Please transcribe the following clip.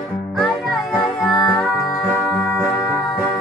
Ay, ay, ay, ay.